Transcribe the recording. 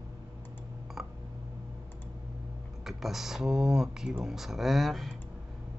¿Qué pasó? Aquí vamos a ver.